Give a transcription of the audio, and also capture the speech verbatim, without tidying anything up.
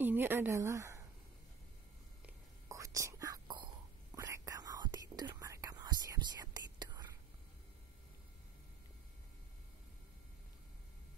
Ini adalah kucing aku. Mereka mau tidur, mereka mau siap-siap tidur.